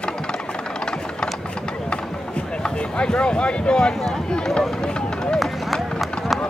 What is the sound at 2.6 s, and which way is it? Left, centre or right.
Speech, left.